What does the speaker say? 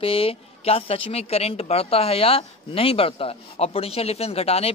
पे क्या सच में करंट बढ़ता है या नहीं बढ़ता, और पोटेंशियल डिफरेंस घटाने।